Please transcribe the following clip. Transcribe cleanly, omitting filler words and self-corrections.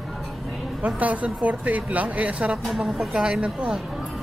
1,048 lang. Eh, sarap ng mga pagkain na to ah.